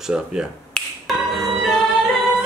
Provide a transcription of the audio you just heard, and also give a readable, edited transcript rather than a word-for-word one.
So yeah.